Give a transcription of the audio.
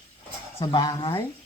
Sa bahay?